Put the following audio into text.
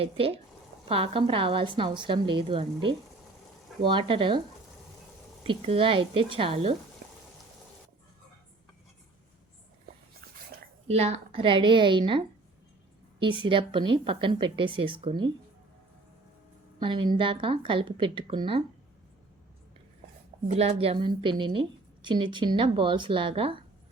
అయితే పాకం రావాల్సిన అవసరం లేదు అండి. వాటర్ థిక్గా అయితే చాలు. ఇలా రెడీ అయిన ఈ సిరప్ని పక్కన పెట్టేసేసుకొని మనం ఇందాక కలిపి పెట్టుకున్న గులాబ్ జామున్ పిండిని చిన్న చిన్న బాల్స్ లాగా.